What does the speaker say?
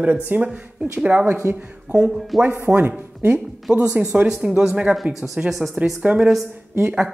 De cima, a gente grava aqui com o iPhone. E todos os sensores têm 12 megapixels, seja essas três câmeras e a